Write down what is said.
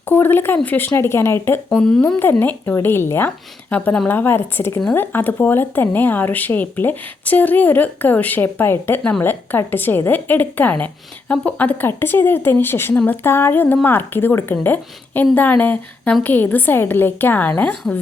കൂടുതൽ കൺഫ്യൂഷൻ അടിക്കാനായിട്ട് ഒന്നും തന്നെ ഇവിടെ ഇല്ല. അപ്പോൾ നമ്മൾ ആ വരച്ചിരിക്കുന്നത് അതുപോലെ തന്നെ ആ ഒരു ഷേപ്പിൽ ചെറിയൊരു കേർവ് ഷേപ്പായിട്ട് നമ്മൾ കട്ട് ചെയ്ത് എടുക്കുകയാണ്. അപ്പോൾ അത് കട്ട് ചെയ്തെടുത്തതിന് ശേഷം നമ്മൾ താഴെ ഒന്ന് മാർക്ക് ചെയ്ത് കൊടുക്കുന്നുണ്ട്. എന്താണ്, നമുക്ക് ഏത് സൈഡിലേക്കാണ്